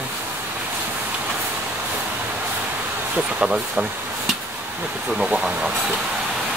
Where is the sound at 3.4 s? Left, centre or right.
Centre.